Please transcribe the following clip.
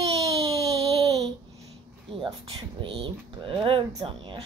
You have three birds on your